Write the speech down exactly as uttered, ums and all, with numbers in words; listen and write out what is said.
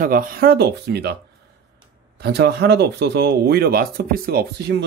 하나도 없습니다. 단차가 하나도 없어서 오히려 마스터피스가 없으신 분.